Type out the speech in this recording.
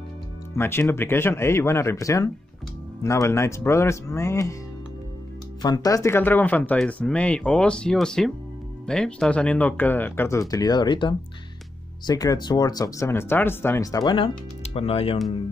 Machine Duplication, ey, buena reimpresión. Noble Knights Brothers, meh. Fantastical Dragon Fantasy, oh sí, oh sí. Está saliendo cartas de utilidad ahorita. Sacred Swords of Seven Stars también está buena. Cuando haya un